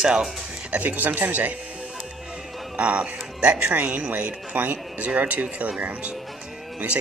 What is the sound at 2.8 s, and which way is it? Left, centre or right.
Speech, right.